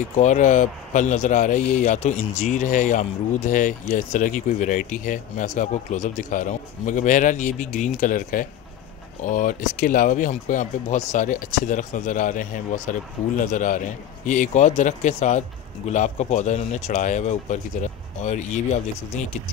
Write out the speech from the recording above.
एक और फल नज़र आ रहा है, ये या तो अंजीर है या अमरूद है या इस तरह की कोई वैरायटी है। मैं इसका आपको क्लोज़अप दिखा रहा हूँ, मगर बहरहाल ये भी ग्रीन कलर का है। और इसके अलावा भी हमको यहाँ पे बहुत सारे अच्छे दरख्त नज़र आ रहे हैं, बहुत सारे फूल नज़र आ रहे हैं। ये एक और दरख्त के साथ गुलाब का पौधा इन्होंने चढ़ाया हुआ है ऊपर की तरफ, और ये भी आप देख सकते हैं कि कितनी।